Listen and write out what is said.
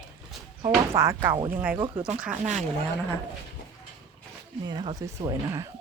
เพราะว่าฝาเก่ายังไงก็คือต้องคะหน้าอยู่แล้วนะคะ นี่นะคะสวยๆนะคะ